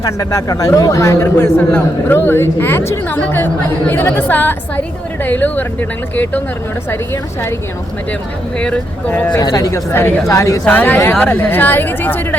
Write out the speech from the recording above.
Content ആക്കണ്ട, ഇത് ഭയങ്കര പേഴ്സണലാവും. ബ്രോ, ആക്ച്വലി നമുക്ക് ഇതിനൊക്കെ സരിക ഒരു ഡയലോഗ് പറഞ്ഞിട്ടുണ്ട്, നിങ്ങൾ കേട്ടോന്ന് അറിഞ്ഞൂടെ. സരികയാണോ ശാരികയാണോ മറ്റേ ഹെയർ? ശാരിക, ശാരിക, ശാരിക, ശാരിക. ശാരിക ചേച്ചി ഒരു.